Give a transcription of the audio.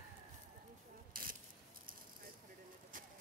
I put it in a different.